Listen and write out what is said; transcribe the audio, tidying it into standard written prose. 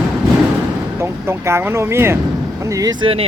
ตรงกลางมันบ่มี มันสิมีซื่อนี่